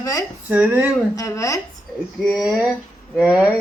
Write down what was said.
Evet. Söyleyeyim mi? Evet. 2, 4.